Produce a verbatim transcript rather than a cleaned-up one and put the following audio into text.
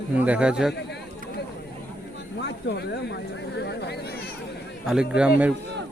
দেখা যাক। আলিগ্রামের।